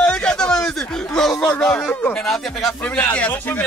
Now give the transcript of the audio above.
Ele canta assim. O Renato ia pegar firme na dieta.